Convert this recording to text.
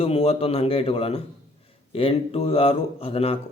31 ಹಾಗೆ ಇಟ್ಕೊಳ್ಳೋಣ. 8 6 14.